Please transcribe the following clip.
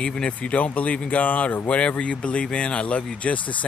Even if you don't believe in God or whatever you believe in, I love you just the same.